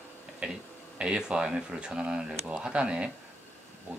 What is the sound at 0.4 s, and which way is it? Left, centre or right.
Speech, right.